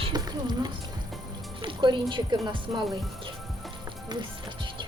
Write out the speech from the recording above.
У нас, ну, корінчики в нас маленькі. Вистачить.